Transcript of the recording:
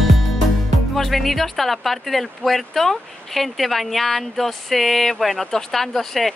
Hemos venido hasta la parte del puerto, gente bañándose, bueno, tostándose.